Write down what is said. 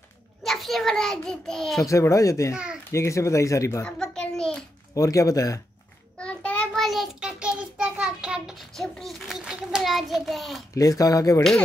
सबसे बड़ा देते हैं। सबसे बड़ा हो जाते हैं। हाँ। ये किसने बताई सारी बात? अब करने। और क्या बताया? और तेरा बोले इसका के रिश्ता खा खा के छुपी के बड़ा देते हैं। लेस खा खा के बड़े हो।